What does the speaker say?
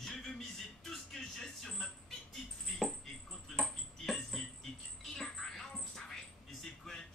Je veux miser tout ce que j'ai sur ma petite fille et contre le petit asiatique. Il a un nom, vous savez. Et c'est quoi?